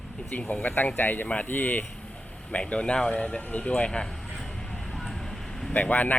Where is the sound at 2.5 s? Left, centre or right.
Left.